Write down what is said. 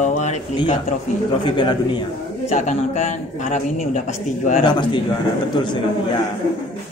Bawa replika trofi. Trofi Piala Dunia. Seakan-akan Arab ini udah pasti juara. Udah pasti juara, betul sekali ya.